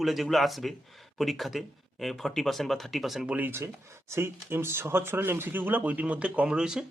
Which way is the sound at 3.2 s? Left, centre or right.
Right.